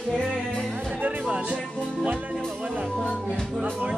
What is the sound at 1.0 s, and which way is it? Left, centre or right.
Music, right.